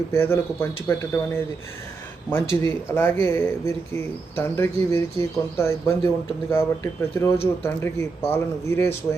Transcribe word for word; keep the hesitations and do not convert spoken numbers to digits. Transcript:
పేదలకు పంచిపెట్టడం అనేది మంచిది. అలాగే వీరికి తండ్రికి వీరికి కొంత ఇబ్బంది ఉంటుంది కాబట్టి ప్రతిరోజు తండ్రికి పాలను వీరే స్వయం.